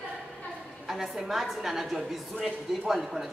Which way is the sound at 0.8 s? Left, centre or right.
Centre.